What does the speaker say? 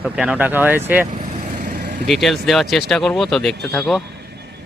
তো কেন ডাকা হয়েছে ডিটেলস দেওয়ার চেষ্টা করব, তো দেখতে থাকো।